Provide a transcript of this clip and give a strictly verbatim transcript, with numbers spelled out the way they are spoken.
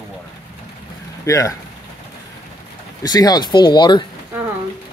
Yeah. You see how it's full of water? Uh-huh.